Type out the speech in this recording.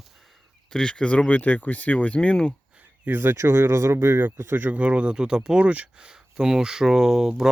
Трішки зробити якусь сівозміну. Із-за чого і розробив я кусочок города тут поруч, тому що брав.